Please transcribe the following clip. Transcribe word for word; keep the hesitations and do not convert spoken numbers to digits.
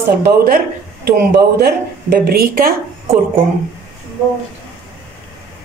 بصل powder، توم powder، بابريكا، كركم.